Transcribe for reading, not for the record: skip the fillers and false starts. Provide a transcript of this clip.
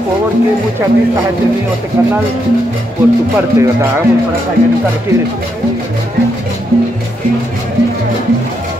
Porque muchas vistas ha tenido este canal por tu parte, ¿verdad? Hagamos para acá, ya en un carro aquí.